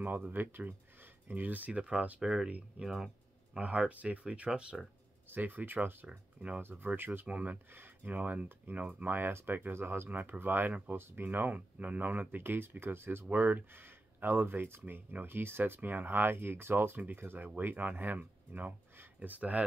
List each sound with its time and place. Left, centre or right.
0.0 s speech: right
1.7 s speech: centre
3.5 s speech: centre
6.6 s speech: right